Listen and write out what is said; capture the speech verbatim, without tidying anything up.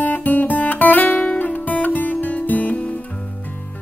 (no speech)